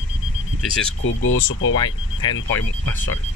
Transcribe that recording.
This is Kugoo Super White 10. Sorry.